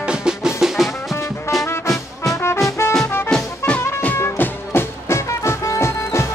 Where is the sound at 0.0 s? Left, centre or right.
Centre.